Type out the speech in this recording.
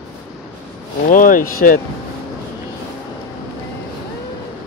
Uy, shit.